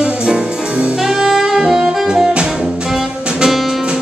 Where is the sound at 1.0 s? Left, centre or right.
Centre.